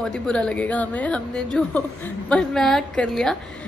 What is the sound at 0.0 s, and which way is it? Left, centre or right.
A woman's voice, centre.